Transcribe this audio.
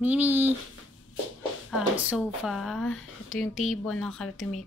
Mini sofa. Ito yung table na may.